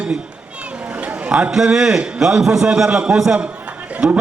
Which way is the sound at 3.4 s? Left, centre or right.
Centre.